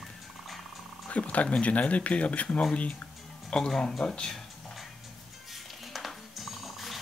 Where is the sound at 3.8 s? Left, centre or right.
Centre.